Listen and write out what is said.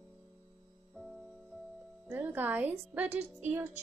Well guys, but it's your